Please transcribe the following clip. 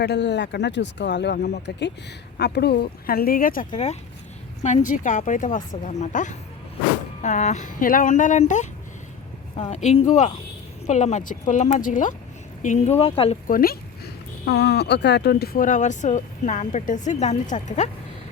లేకుండా చూసుకోవాలి వంగ మొక్కకి. అప్పుడు హెల్దీగా చక్కగా మంచి కాపు అయితే వస్తుంది అన్నమాట. ఇలా ఉండాలంటే ఇంగువ పుల్ల మజ్జిగలో ఇంగువ కలుపుకొని ఒక 24 అవర్స్ నానబెట్టేసి దాన్ని చక్కగా